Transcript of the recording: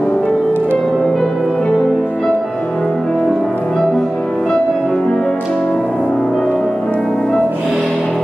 (no speech)